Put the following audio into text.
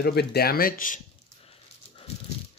Little bit damaged.